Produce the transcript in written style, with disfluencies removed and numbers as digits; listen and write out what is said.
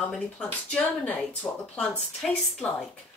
How many plants germinate, what the plants taste like.